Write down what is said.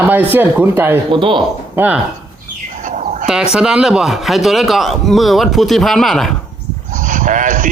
ใหม่เซียนขุนไก่ โอ้โต แตกสนั่นเลยบ่ ให้ตัวใดก็มื้อวันพุธที่ผ่านมาน่ะ 5